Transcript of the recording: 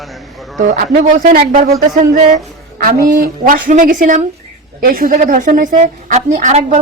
তো আপনি বলছেন, একবার বলতেছেন যে আমি ওয়াশরুমে গেছিলাম, এই সুযোগে ধর্ষণ হয়েছে। আপনি আরেকবার।